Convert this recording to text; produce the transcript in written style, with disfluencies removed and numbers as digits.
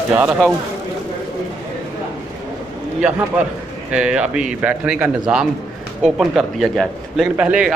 जा रहा हूँ। यहाँ पर अभी बैठने का निज़ाम ओपन कर दिया गया है, लेकिन पहले।